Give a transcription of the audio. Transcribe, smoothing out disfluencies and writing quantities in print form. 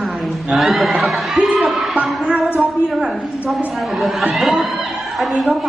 าย พี่แบบบังหน้าว่าชอบพี่แล้วแบบพี่จริงชอบผู้ชายหมดเลยก็อันนี้ก็